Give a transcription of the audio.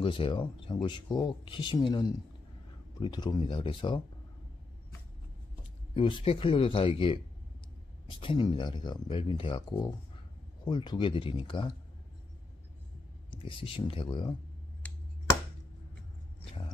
잠그세요. 잠그시고 키시면은 불이 들어옵니다. 그래서 요 specular도 다 이게 스텐입니다. 그래서 멜빈 돼갖고 홀 두 개 드리니까 이렇게 쓰시면 되고요. 자,